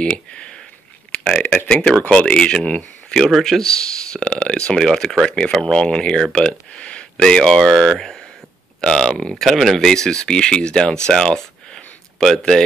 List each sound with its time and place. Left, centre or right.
0.0 s speech: left
1.1 s a sound: left
1.7 s speech: centre
3.3 s speech: centre
9.3 s speech: centre
11.1 s a sound: centre